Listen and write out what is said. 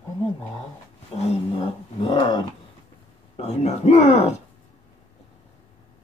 I'm not mad. I'm not mad. I'm not mad.